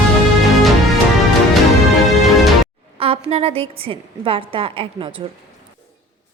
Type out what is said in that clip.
আপনারা দেখছেন বার্তা এক নজর।